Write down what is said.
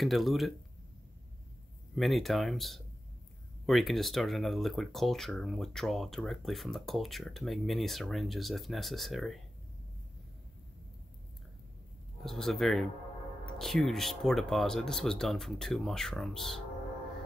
Can dilute it many times, or you can just start another liquid culture and withdraw directly from the culture to make many syringes if necessary. This was a very huge spore deposit. This was done from two mushrooms.